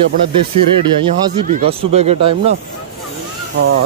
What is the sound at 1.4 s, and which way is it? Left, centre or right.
Speech, right.